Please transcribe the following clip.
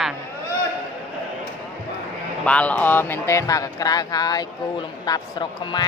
បាទល្អមែនទែនបាទកក្រើកហើយគូលំដាប់ស្រុកខ្មែរ។